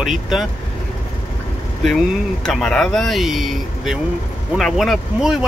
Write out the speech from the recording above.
Ahorita de un camarada y de una buena, muy buena.